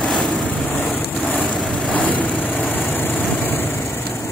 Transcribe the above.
(no speech)